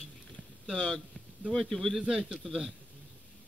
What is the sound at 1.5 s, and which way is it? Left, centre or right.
Speech, centre.